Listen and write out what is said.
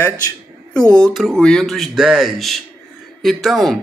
e o outro Windows 10. Então,